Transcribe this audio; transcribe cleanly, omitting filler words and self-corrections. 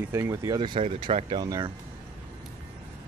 Anything with the other side of the track down there.